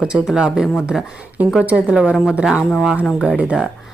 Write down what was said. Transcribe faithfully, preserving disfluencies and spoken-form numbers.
చేతిలో అభయముద్ర, ఇంకో చేతిలో వరముద్ర. ఆమె వాహనం గాడిద.